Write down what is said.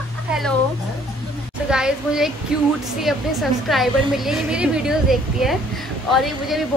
Hello तो guys, मुझे एक क्यूट सी अपने सब्सक्राइबर मिली है, ये मेरी वीडियोस देखती है और ये मुझे भी।